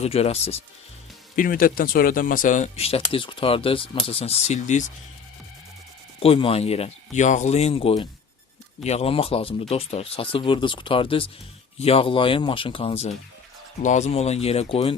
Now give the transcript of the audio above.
Görəsiniz. Bir müddətdən sonra da məsələn işlətdiniz, qurtardınız, məsələn sildiniz, qoymayın yerə. Yağlayın, qoyun. Yağlamaq lazımdır dostlar. Saçı vurdunuz, qurtardınız, yağlayın maşınkanızı. Lazım olan yerə qoyun.